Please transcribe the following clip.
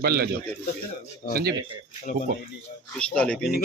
બલ્લે જો સંજીવ. 45.